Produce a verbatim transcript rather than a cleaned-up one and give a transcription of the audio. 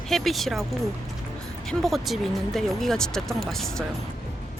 해빗이라고 햄버거집이 있는데 여기가 진짜 짱 맛있어요.